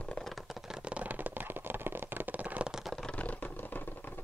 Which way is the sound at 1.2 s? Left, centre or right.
Right.